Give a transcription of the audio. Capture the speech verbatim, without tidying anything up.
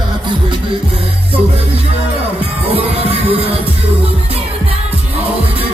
Happy with it. So baby girl, what would I be without you? I only think.